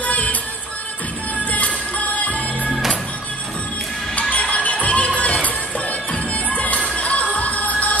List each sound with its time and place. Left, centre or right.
0.0 s music: left
1.4 s music: left
4.1 s music: left